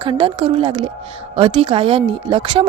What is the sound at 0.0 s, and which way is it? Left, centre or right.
A woman's voice, right.